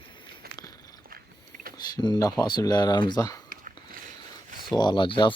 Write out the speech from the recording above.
Şimdi de fasulyelerimize su alacağız.